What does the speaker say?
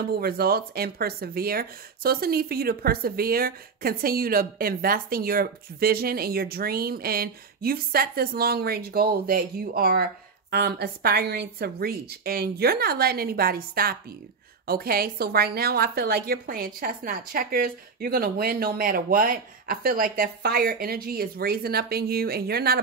Results and persevere. So it's a need for you to persevere, continue to invest in your vision and your dream. And you've set this long range goal that you are aspiring to reach, and you're not letting anybody stop you. Okay, so right now I feel like you're playing chess, not checkers. You're going to win no matter what. I feel like that fire energy is raising up in you, and you're not